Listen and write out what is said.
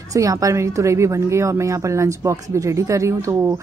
सो यहाँ पर मेरी तुरई भी बन गई और मैं यहाँ पर लंच बॉक्स भी रेडी कर रही हूँ। तो।